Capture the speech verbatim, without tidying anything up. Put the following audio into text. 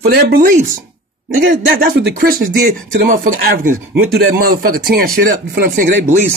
For their beliefs. Nigga, that, that's what the Christians did to the motherfucking Africans. Went through that motherfucker tearing shit up. You feel what I'm saying? 'Cause they believe.